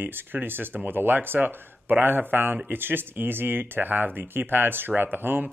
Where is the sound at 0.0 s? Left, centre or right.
Right.